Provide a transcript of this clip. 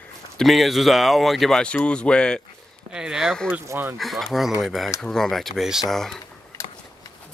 Dominguez was like, I don't want to get my shoes wet. Hey, the Air Force One. We're on the way back. We're going back to base now.